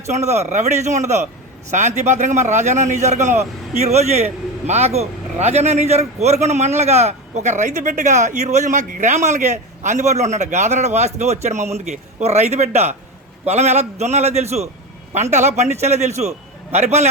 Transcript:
ఉండదు, రౌడీజం ఉండదు. శాంతి భద్రంగా మన రాజన్న నియోజకవర్గంలో ఈరోజు మాకు రాజన్న నియోజకవర్గం కోరుకున్న మండలంగా ఒక రైతు బిడ్డగా ఈరోజు మా గ్రామాలకి అందుబాటులో ఉన్నాడు. గాదరాడ వాస్తుగా వచ్చాడు మా ముందుకి. ఓ రైతు బిడ్డ, పొలం ఎలా దున్నాలో తెలుసు, పంట ఎలా పండించాలో తెలుసు, పరిపాలన.